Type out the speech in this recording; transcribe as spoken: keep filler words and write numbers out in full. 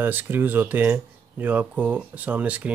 Screws होते हैं जो आपको सामने स्क्रीन।